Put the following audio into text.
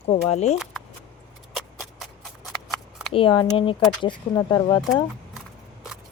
కోవాలి. ఈ ఆనియన్ని కట్ చేసుకున్న తర్వాత.